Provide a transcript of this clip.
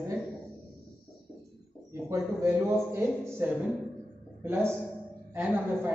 Equal to value of a 7 plus n हमें।